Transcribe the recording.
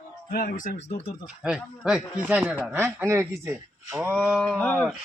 হ্যাঁ, দৌড় দৌড় দৌড়। এই এই, কি চাই না? হ্যাঁ, আনে কি চাই? ও।